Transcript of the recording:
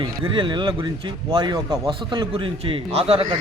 గిరిజన ఇళ్ల గురించి, వారి యొక్క వసతుల గురించి ఆధార్ కార్డు.